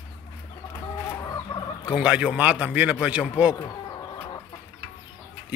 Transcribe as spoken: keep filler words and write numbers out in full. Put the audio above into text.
Con gallo más también le puede echar un poco.